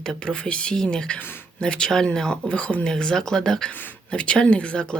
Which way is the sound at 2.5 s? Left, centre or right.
Left.